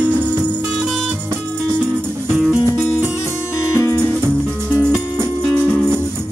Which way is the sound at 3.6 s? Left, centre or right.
Left.